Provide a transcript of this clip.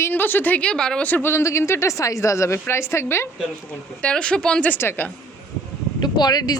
3 বছর থেকে 12 বছর পর্যন্ত কিন্তু এটা সাইজ দেওয়া যাবে। প্রাইস থাকবে 1350 টাকা। একটু পরের।